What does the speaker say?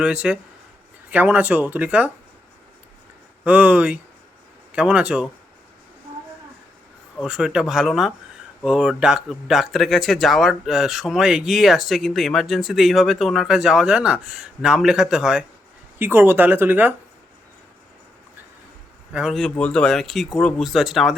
রয়েছে। কেমন আছো তুলিকা? ওই কেমন আছো? ওর শরীরটা ভালো না। ও ডাক্তারের কাছে যাওয়ার সময় এগিয়ে আসছে, কিন্তু এমার্জেন্সিতে এইভাবে তো ওনার কাছে যাওয়া যায় না, নাম লেখাতে হয়। কী করবো তাহলে তুলিকা? এখন কিছু বলতে পারছি না, কী করবো বুঝতে পারছি না। আমাদের।